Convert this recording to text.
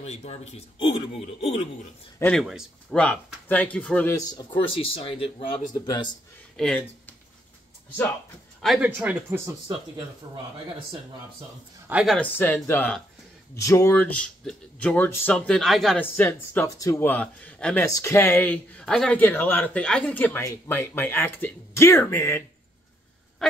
Barbecues. Oogada boogada, oogada boogada. Anyways, Rob, thank you for this. Of course, he signed it. Rob is the best. And so, I've been trying to put some stuff together for Rob. I got to send Rob something. I got to send George something. I got to send stuff to MSK. I got to get a lot of things. I got to get my act in gear, man. I